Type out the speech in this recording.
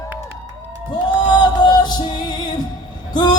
보고 싶구나.